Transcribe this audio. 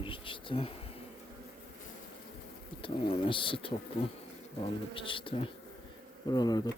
Çıta. Bu tamamen stoklu ballı bir çıta. Buralarda.